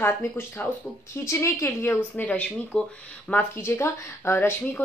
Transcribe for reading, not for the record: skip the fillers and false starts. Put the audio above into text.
हाथ में कुछ था, उसको खींचने के लिए उसने रश्मि को, माफ कीजिएगा, रश्मि को।